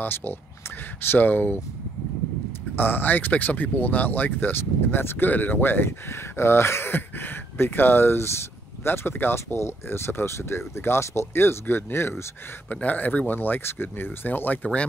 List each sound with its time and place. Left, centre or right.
0.0 s speech: left
2.7 s speech: left
12.8 s speech: left